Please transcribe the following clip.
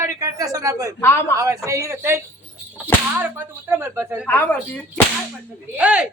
கரெக்டா சொல்றா பாரு. ஆமா. அவர் செய்யற யாரை பார்த்து உத்தரமர் பஸ்? ஆமாடி. யார் பார்த்து சொல்றீ? ஏய்.